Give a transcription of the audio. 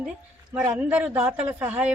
మరి అందరూ దాతల సహాయం.